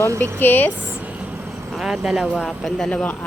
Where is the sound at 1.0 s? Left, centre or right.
Right.